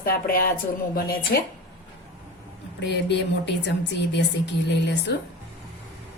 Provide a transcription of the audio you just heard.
આપણે આ ચૂરમું બને છે. આપણે 2 મોટી ચમચી દેશી ઘી લઈ લેશું.